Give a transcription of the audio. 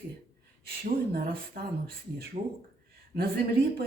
Щойно розтанув сніжок, на землі.